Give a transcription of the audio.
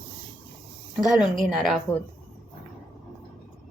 घालून घेणार आहोत.